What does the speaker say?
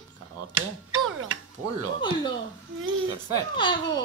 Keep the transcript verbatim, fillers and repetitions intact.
Carote. Pollo. Pollo. Pollo. Perfetto. Bravo.